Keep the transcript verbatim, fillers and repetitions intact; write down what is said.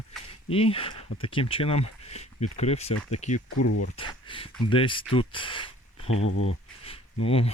І таким чином відкрився такий курорт. Десь тут, о, ну,